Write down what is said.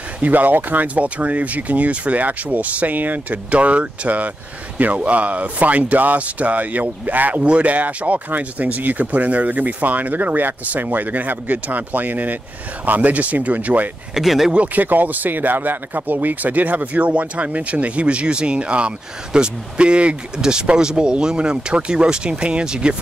You've got all kinds of alternatives you can use for the actual sand to dirt to, you know, fine dust, you know, wood ash, all kinds of things that you can put in there. They're going to be fine, and they're going to react the same way. They're going to have a good time playing in it. They just seem to enjoy it. Again, they will kick all the sand out of that in a couple of weeks. I did have a viewer one time mention that he was using those big disposable aluminum turkey roasting pans you get